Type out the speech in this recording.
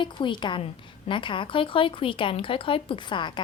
คุยกันนะคะ ค่อยๆคุยกัน ค่อยๆปรึกษากัน